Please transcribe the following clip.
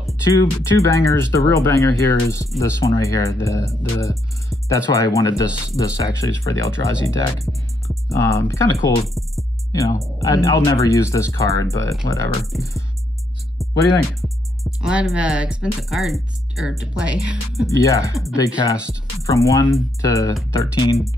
Two bangers. The real banger here is this one right here. That's why I wanted this. This actually is for the Eldrazi deck. Kind of cool. You know, I'll never use this card, but whatever. What do you think? A lot of expensive cards to play. Yeah, big cast from 1 to 13.